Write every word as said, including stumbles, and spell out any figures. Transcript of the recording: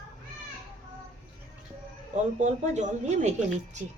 অল্প অল্প জল দিয়ে মেখে নিচ্ছি।